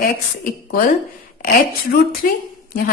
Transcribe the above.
X equal h root 3। यहाँ।